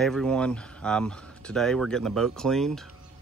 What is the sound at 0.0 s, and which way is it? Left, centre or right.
Speech, centre.